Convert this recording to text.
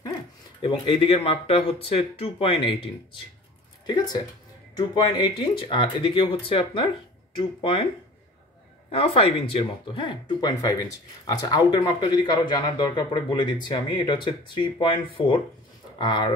হ্যাঁ, এবং এই দিকের মাপটা হচ্ছে 2.8 ইঞ্চ, ঠিক আছে, 2.8 ইঞ্চ। আর এদিকেও হচ্ছে আপনার 2.5 ইঞ্চের মতো, হ্যাঁ, 2.5 ইঞ্চ। আচ্ছা, আউটের মাপটা যদি কারো জানার দরকার পড়ে বলে দিচ্ছি আমি, এটা হচ্ছে 3.4 আর।